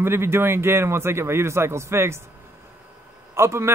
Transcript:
I'm going to be doing again once I get my unicycles fixed. Up a